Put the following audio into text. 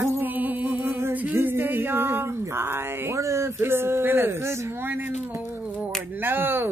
Happy Tuesday, y'all. Hi. Morning, It's been a good morning, Lord. No.